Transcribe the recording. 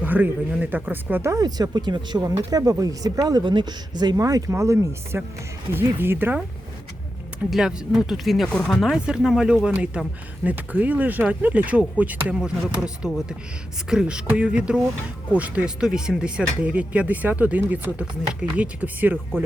Гривень. Вони так розкладаються, а потім, якщо вам не треба, ви їх зібрали, вони займають мало місця. Є відра. Ну, тут він як органайзер намальований, там нитки лежать. Ну, для чого хочете, можна використовувати. З кришкою відро коштує 189, 51% знижки. Є тільки в сірих кольорах.